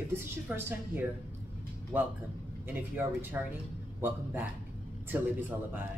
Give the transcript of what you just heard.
If this is your first time here, welcome. And if you are returning, welcome back to Libby's Lullaby.